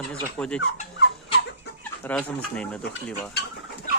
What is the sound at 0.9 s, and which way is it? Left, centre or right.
Fowl, left.